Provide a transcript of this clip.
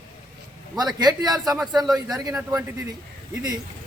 ఇవాళ కేటీఆర్ సమక్షంలో జరిగినటువంటిది ఇది.